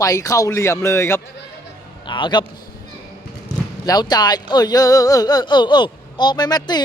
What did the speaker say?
ไปเข้าเหลี่ยมเลยครับ เอาครับ แล้วจ่ายเออเออเออเออเออเออออกไปแมตตี้